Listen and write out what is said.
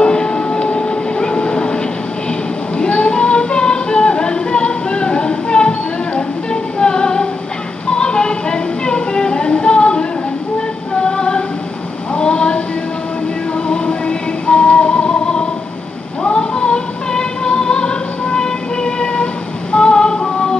You know Dasher and Dancer and Prancer and Vixen, Comet and Cupid and Donner and Blitzen. But do you recall the most famous reindeer of all?